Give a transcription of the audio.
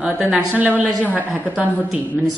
तर नॅशनल लेवलला जी हॅकथॉन होती.